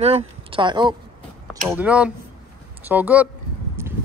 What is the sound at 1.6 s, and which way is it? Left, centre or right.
Speech, centre.